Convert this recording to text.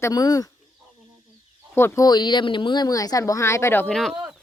แต่มือ โพดโพอีหลีได้มันนี่เมื่อยเมื่อยสั่นบ่หายไปดอกพี่น้อง